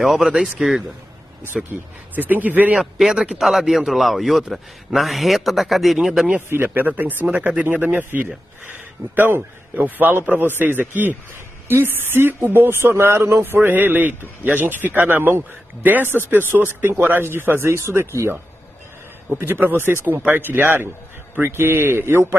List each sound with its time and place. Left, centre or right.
0.0 s a man's voice: centre
2.1 s speech: right
2.7 s a man's voice: centre
3.3 s a man's voice: centre
6.5 s a man's voice: right